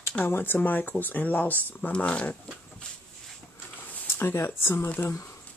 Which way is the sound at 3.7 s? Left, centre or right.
Left.